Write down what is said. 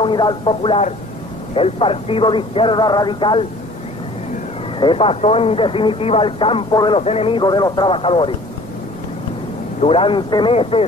Unidad Popular, el partido de izquierda radical, se pasó en definitiva al campo de los enemigos de los trabajadores. Durante meses.